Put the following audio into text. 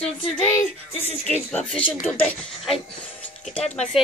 So today, this is Gage Fish, and today I get out of my face.